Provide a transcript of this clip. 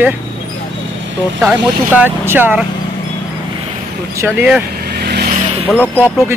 तो टाइम हो चुका है 4। तो चलिए तो ब्लॉग को आप लोग।